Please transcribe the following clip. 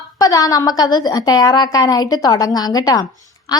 അപ്പോൾ ദാ നമുക്കത് തയ്യാറാക്കാനായിട്ട് തുടങ്ങാം കേട്ടോ.